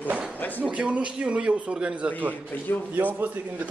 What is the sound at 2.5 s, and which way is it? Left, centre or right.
Speech, left.